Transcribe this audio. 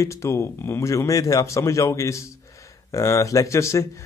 तो मुझे उम्मीद है आप समझ जाओगे इस लेक्चर से।